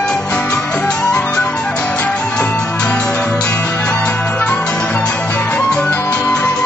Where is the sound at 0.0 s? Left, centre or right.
Centre.